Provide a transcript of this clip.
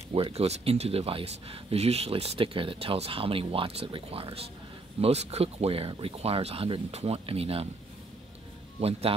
Where it goes into the device, there's usually a sticker that tells how many watts it requires. Most cookware requires 120, I mean, 1,000.